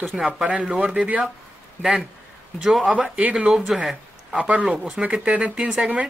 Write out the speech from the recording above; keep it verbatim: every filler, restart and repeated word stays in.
तो उसने अपर and lower दे दिया। Then जो अब एक लोब जो है अपर लोब, उसमें कितने रहते हैं, तीन सेगमेंट।